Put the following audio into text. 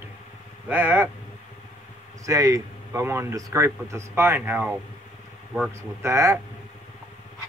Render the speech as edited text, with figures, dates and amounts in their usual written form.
That. Say, if I wanted to scrape with the spine, how it works with that.